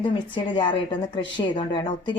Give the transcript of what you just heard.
ഇത് മിക്സിയുടെ ജാറിയിട്ടൊന്ന് ക്രഷ് ചെയ്തുകൊണ്ട് വേണം. ഒത്തിരി.